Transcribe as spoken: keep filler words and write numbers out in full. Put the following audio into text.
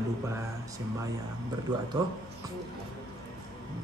Lupa sembahyang, berdoa toh.